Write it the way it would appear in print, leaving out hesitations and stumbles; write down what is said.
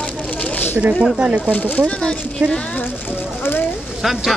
Pregúntale cuánto cuesta, si quieres.